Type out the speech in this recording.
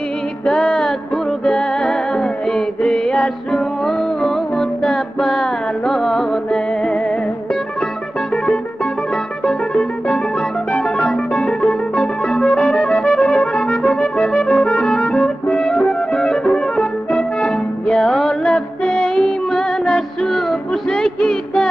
Κακούργα, η γριά σου μου τα μπαλώνε. Για όλα αυτά η μάνα σου που σε έχει.